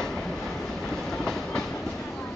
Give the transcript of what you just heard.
(no speech)